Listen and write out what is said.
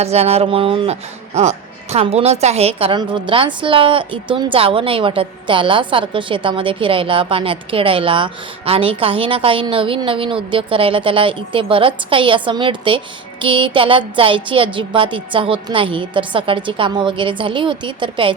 जाणार म्हणून थांबूनच आहे, कारण रुद्रांशला इथून जावं नाही वाटत. त्याला सारखं शेतामध्ये फिरायला, पाण्यात खेळायला आणि काही ना काही नवीन नवीन उद्योग करायला त्याला इथे बरंच काही असं मिळते की त्याला जायची अजिबात इच्छा होत नाही. तर सकाळची कामं वगैरे झाली होती, तर प्यायची.